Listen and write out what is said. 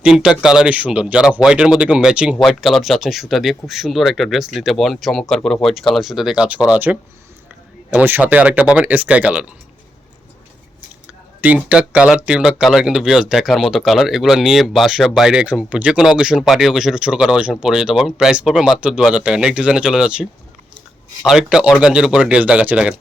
তিনটা কালারই সুন্দর। যারা হোয়াইটের মধ্যে একটু matching white colour চাচ্ছেন সুতা দিয়ে, খুব সুন্দর একটা ড্রেস নিতে পারেন। চমৎকার করে হোয়াইট কালার সুতা দিয়ে কাজ করা আছে এবং সাথে আরেকটা পাবেন স্কাই কালার। তিনটা কালার কিন্তু ভিউয়ার্স দেখার মতো কালার। এগুলো নিয়ে বাসা বাইরে একদম যে কোনো occasion, party occasion, ছোটোখাটো অকেশন পরে যেতে পারবেন। প্রাইস পড়বে মাত্র 2000 টাকা। নেক্সট ডিজাইনে চলে যাচ্ছি। আরেকটা অর্গানজার উপরে ড্রেস দেখাচ্ছি, দেখেন।